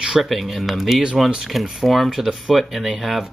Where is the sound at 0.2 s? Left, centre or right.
Centre.